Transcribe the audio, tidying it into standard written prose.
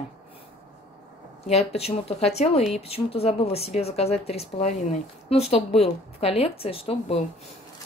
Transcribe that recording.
Я почему-то хотела и почему-то забыла себе заказать 3,5. Ну, чтоб был в коллекции, чтоб был.